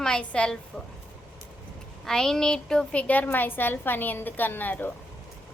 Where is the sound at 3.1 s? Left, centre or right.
Left.